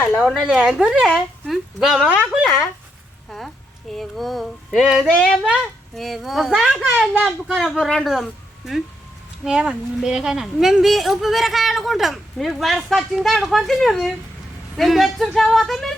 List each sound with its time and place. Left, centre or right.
0.4 s a woman's voice: centre
3.9 s a woman's voice: centre
7.1 s speech: right
7.6 s a woman's voice: centre